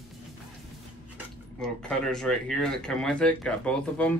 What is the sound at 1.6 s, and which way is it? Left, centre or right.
Speech, centre.